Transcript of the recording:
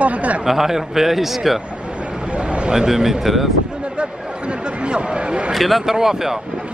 هاي ربي يعيشك. هاي 2013. خلان 3 فيها.